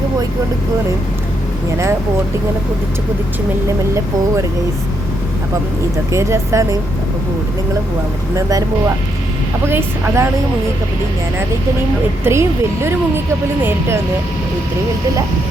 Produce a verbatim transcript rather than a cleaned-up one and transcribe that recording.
പോയിക്കൊണ്ടിരിക്കുകയാണ്. ഇങ്ങനെ ബോട്ടിങ്ങനെ കുതിച്ച് കുതിച്ച് മെല്ലെ മെല്ലെ പോവുകയാണ് ഗൈസ്. അപ്പം ഇതൊക്കെ ഒരു രസമാണ്. അപ്പോൾ ബോട്ടിൽ നിങ്ങൾ പോകാൻ പറ്റുന്ന എന്തായാലും പോവാം. അപ്പോൾ ഗൈസ്, അതാണ് മുങ്ങിക്കപ്പൽ. ഞാനാദ്യമായിട്ടാണ് ഈ ഇത്രയും വലിയൊരു മുങ്ങിക്കപ്പൽ നേരിട്ട് വന്നത്. ഇത്രയും വലുതല്ല.